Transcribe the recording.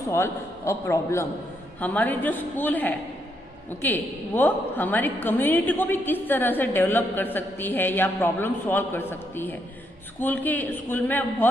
Solve a problem. हमारी जो school है, ओके, वो हमारी कम्युनिटी को भी किस तरह से डेवलप कर सकती है या प्रॉब्लम सॉल्व कर सकती है। स्कूल में बहुत।